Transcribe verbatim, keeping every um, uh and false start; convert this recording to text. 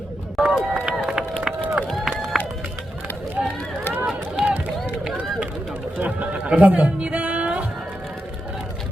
감사합니다. 감사합니다.